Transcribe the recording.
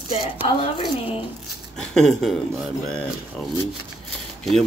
Spit all over me. My bad, homie. Can you?